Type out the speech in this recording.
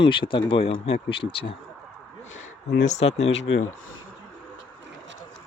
Czemu się tak boją, jak myślicie? On ostatnio już był.